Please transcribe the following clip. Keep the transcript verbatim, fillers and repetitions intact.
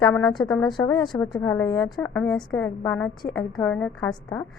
কেমন আছো তোমরা সবাই? আশা করছি ভালোই আছো। আমি আজকে এক বানাচ্ছি এক ধরনের খাস্তা।